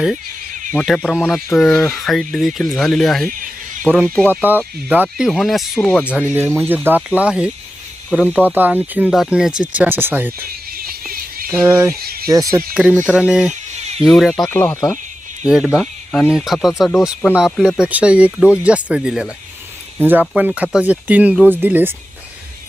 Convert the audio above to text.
आहे. मोठ्या प्रमाणात हाईट देखील झालेली आहे, परंतु आता दाटी होण्यास सुरुवात झालेली आहे. म्हणजे दाटला आहे, परंतु आता आणखीन दाटण्याचे चान्सेस आहेत. तर या शेतकरी मित्राने युरिया टाकला होता एकदा आणि खताचा डोस पण आपल्यापेक्षा एक डोस जास्त दिलेला आहे. म्हणजे आपण खताचे 3 डोस the less.